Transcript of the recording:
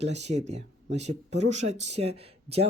Dla siebie. Ma się poruszać się, działać.